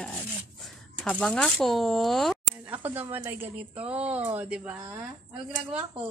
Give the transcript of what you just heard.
Habang ako naman ay ganito, 'di ba? Anong ginagawa ko?